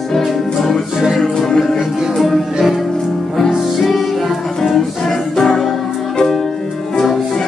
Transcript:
משיח.